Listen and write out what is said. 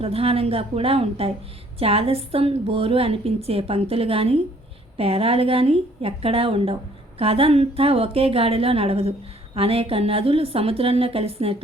ప్రధానంగా కూడా ఉంటాయి. చాదస్తం, బోరు అనిపించే పంక్తులు కానీ పేరాలు కానీ ఎక్కడా ఉండవు. కథ అంతా ఒకే గాడిలో నడవదు. అనేక నదులు సముద్రంలో కలిసినట్లు.